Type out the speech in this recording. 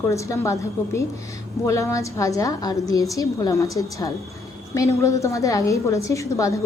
করেছিলাম বাঁধাকপি, ভোলা মাছ ভাজা, আর দিয়েছি ভোলা মাছের ঝাল। মেনুগুলো তো তোমাদের আগেই বলেছি, শুধু বাঁধাকপি।